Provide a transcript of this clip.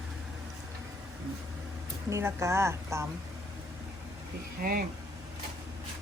นี่ละกา ต๋ำพริกแห้ง